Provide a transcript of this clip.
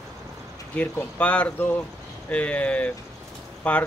Gir con pardo, pardo.